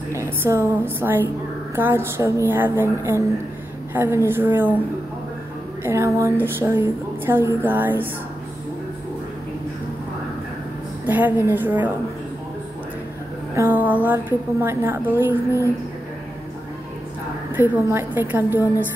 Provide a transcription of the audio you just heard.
So it's like God showed me heaven, and heaven is real. And I wanted to tell you guys the heaven is real. Now, a lot of people might not believe me. People might think I'm doing this.